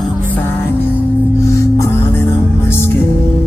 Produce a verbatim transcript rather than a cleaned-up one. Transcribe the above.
Fire crawling on my skin.